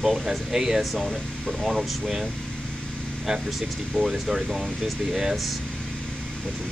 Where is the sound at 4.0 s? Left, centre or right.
Centre.